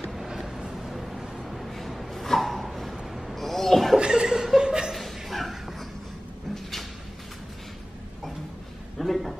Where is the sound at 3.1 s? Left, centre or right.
Centre.